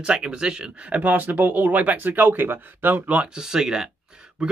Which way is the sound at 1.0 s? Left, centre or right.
Right.